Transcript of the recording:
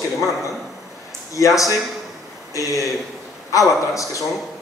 Que le mandan y hace avatars, que son